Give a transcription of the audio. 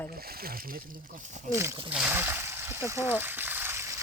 หาสมัยสมนึงก่อน แต่พ่อ